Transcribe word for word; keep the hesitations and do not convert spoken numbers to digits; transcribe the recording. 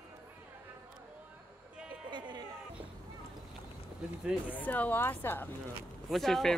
What do you think, man? So awesome. Yeah. What's so your favorite?